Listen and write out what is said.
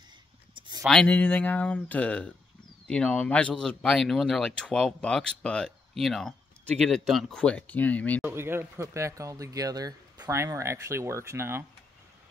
find anything on them to, you know, I might as well just buy a new one. They're like 12 bucks, but, you know, to get it done quick, you know what I mean? But we got to put back all together. Primer actually works now.